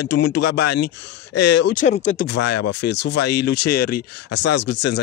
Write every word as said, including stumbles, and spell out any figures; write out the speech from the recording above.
Umuntu kabani? Eh uCherry uceda ukuvaya, bafethu, uvayile uCherry, asazi ukuthi senza.